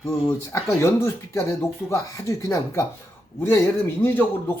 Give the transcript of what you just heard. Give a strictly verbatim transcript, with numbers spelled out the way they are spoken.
그 약간 연두 빛깔의 녹수가 아주 그냥, 그러니까 우리가 예를 들면 인위적으로 녹.